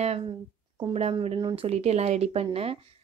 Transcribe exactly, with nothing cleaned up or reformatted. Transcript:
கும்பிடாம விடணும்னு சொல்லிட்டு எல்லாம் ரெடி பண்ணேன்.